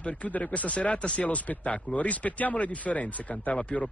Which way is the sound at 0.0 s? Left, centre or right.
Left.